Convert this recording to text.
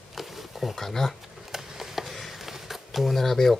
こうかな。どう並べよう。